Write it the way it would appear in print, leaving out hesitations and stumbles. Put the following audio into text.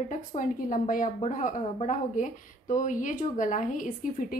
Tux point की लंबाई आप बढ़ाओगे तो ये जो गला है इसकी फिटिंग।